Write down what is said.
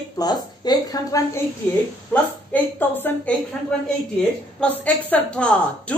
Plus 888 plus 8888 plus etc. To.